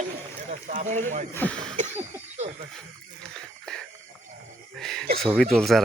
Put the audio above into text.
ছবি তুলছে।